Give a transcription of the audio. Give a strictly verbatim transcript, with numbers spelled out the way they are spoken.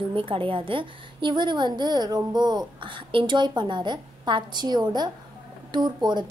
எதுவுமே கிடையாது. இவர் வந்து ரொம்ப என்ஜாய் பண்ணார் பாக்சியோட டூர் போகிறது.